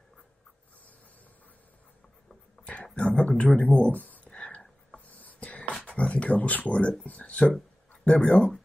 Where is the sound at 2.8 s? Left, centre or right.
Left.